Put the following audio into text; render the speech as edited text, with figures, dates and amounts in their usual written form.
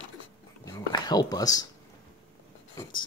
Help us. Let's